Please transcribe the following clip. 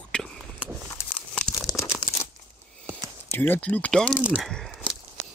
Do not look down.